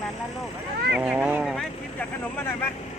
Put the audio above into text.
นั้นนะลูก อ๋อ จากขนมมาหน่อยไหม